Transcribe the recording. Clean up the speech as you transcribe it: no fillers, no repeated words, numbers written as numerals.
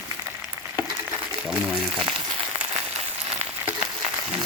สองหน่วยนะครับ